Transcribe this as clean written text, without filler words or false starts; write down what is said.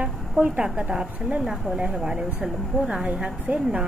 कोई ताकत आप सल्लल्लाहु अलैहि वसल्लम को राह हक से ना।